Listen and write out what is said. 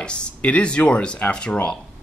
It is yours after all.